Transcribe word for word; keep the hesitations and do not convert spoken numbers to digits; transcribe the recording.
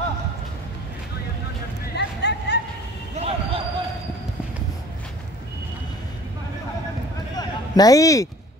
नहीं।